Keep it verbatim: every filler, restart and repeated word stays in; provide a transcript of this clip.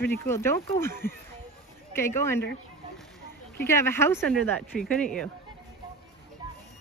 Pretty cool. Don't go. Okay, go under. You could have a house under that tree, couldn't you?